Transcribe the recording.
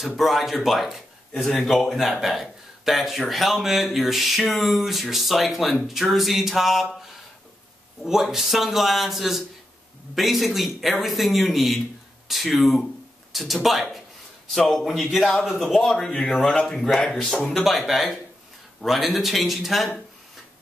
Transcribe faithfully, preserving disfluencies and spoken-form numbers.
To ride your bike is gonna go in that bag. That's your helmet, your shoes, your cycling jersey top, what sunglasses, basically everything you need to, to, to bike. So when you get out of the water, you're gonna run up and grab your swim to bike bag, run in the changing tent.